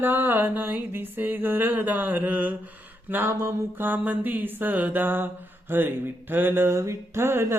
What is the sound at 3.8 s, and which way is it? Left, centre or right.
Speech, right.